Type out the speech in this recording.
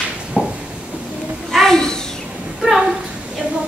Aí, pronto. Eu vou